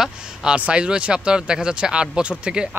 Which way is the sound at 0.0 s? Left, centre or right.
Centre.